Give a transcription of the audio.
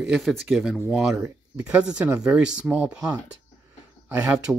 If it's given water, because it's in a very small pot, I have to